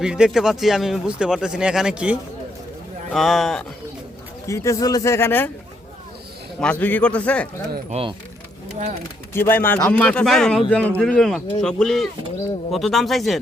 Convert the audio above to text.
ভিড় দেখতে পাচ্ছি, আমি বুঝতে পারতেছি না এখানে কি কি চলেছে। এখানে মাছ বিক্রি করতেছে। কি ভাই মাছ বিক্রি করতেছে? সবগুলি কত দাম চাইছেন?